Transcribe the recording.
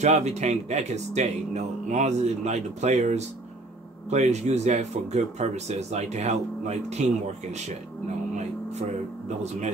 Travvy tank, that can stay, you know, as long as it, like the players use that for good purposes, like to help like teamwork and shit, you know, like for those